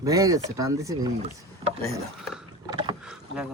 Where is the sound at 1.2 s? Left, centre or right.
Centre.